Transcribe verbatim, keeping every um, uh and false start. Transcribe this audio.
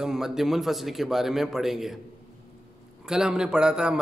मद्द मुनफसिल के बारे में पढ़ेंगे। कल हमने पढ़ा था।